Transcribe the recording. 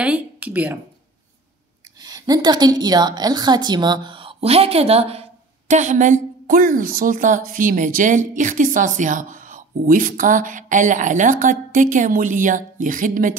كبيرة. ننتقل إلى الخاتمة. وهكذا تعمل كل سلطة في مجال اختصاصها وفق العلاقة التكاملية لخدمة.